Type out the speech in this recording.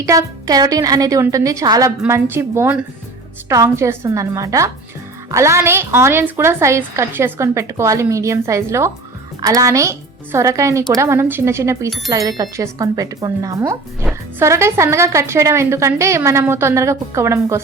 Beta carotene అనేది ఉంటుంది, చాలా మంచి బోన్ స్ట్రాంగ్ చేస్తుంది అనమాట. అలానే ఆనియన్స్ కూడా సైజ్ కట్ చేసుకొని పెట్టుకోవాలి మీడియం సైజులో. అలానే సొరకాయని కూడా మనం చిన్న చిన్న పీసెస్ లాగా కట్ చేసుకొని పెట్టుకున్నాము. సొరకాయ సన్నగా కట్ చేయడం ఎందుకంటే మనము తొందరగా కుక్ అవ్వడం కోసం.